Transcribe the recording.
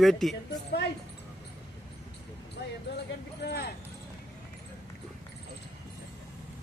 పెట్టి.